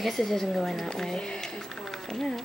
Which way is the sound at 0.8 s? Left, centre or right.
Centre.